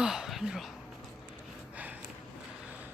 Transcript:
힘들어.